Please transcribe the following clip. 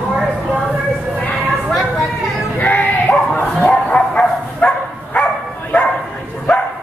Horse builders.